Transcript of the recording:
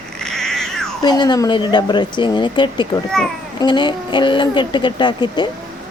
പിന്നെ നമ്മളൊരു ഡബ്ബർ വെച്ച് ഇങ്ങനെ കെട്ടിക്കൊടുക്കും. ഇങ്ങനെ എല്ലാം കെട്ട് കെട്ടാക്കിയിട്ട്.